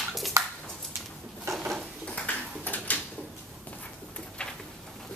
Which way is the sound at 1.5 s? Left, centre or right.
Right.